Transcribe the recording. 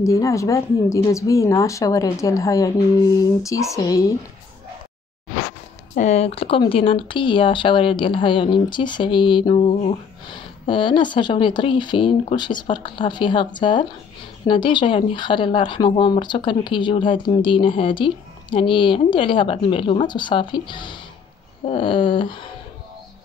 المدينة عجباتني، مدينة زوينة، الشوارع ديالها يعني متيسعين. قلت لكم مدينة نقية، الشوارع ديالها يعني متيسعين و ناسها جاوني ظريفين، كلشي تبارك الله فيها غزال. أنا déjà يعني خالي الله يرحمه هو ومرته كانوا كيجيو لهاد المدينة هادي، يعني عندي عليها بعض المعلومات وصافي.